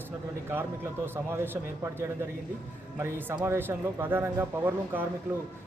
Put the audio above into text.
చేస్తున్నటువంటి కార్మికులతో సమావేశం ఏర్పాటు చేయడం జరిగింది. మరి ఈ సమావేశంలో ప్రధానంగా పవర్లూమ్ కార్మికులు